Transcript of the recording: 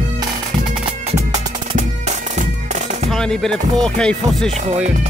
Just a tiny bit of 4K footage for you.